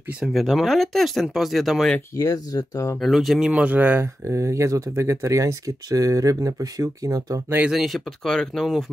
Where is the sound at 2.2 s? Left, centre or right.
Left.